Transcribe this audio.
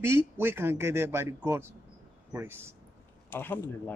We can get there by the God's grace. Alhamdulillah.